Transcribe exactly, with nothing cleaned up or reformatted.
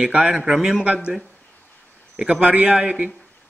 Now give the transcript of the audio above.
ඒකායන ක්‍රමය මොකද්ද? එක පර්යායකින්.